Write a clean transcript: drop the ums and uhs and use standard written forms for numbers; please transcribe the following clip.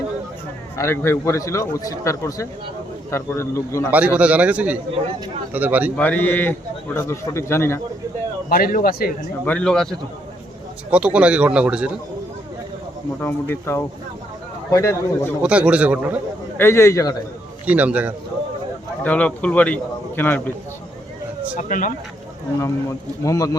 আরেক ভাই উপরে ছিল, ও চিৎকার করছে, তারপরে লোকজন আসছে। বাড়ি কোথায় জানা গেছে কি তাদের বাড়ি? বাড়ি ওটা তো সঠিক জানি না। বাড়ির লোক আছে এখানে? বাড়ির লোক আছে তো। কতক্ষণ আগে ঘটনা ঘটেছে এটা? মোটামুটি তাও কয়টার দিকে ঘটনা? কোথায় ঘটেছে ঘটনাটা? এই যে এই জায়গাটায়। কি নাম জায়গা? এটা হলো ফুলবাড়ি কেনার ব্রিজ। আপনার নাম? আমার নাম মোহাম্মদ।